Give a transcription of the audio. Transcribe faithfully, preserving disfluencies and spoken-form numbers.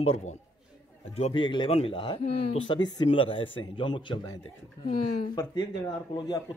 Number one जो अभी eleven मिला है तो सभी सिमिलर है, ऐसे हैं जो हम लोग चल रहे हैं देखने। प्रत्येक जगह आर्कोलॉजी आपको।